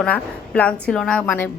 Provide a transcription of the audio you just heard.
না, প্ল্যান ছিল না, মানে।